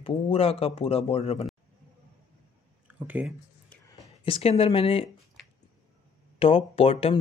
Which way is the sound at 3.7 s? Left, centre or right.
Centre.